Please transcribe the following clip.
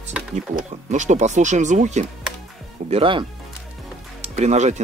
Неплохо. Ну что, послушаем звуки. Убираем. При нажатии